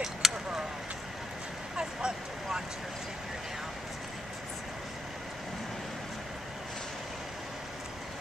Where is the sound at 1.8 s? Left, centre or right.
Centre.